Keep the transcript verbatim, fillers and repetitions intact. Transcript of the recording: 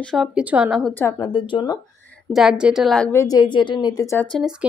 সব কিছু আনা হচ্ছে আপনাদের জন্য। যার যেটা লাগবে, যে যেটা নিতে চাচ্ছেন, স্ক্রিন।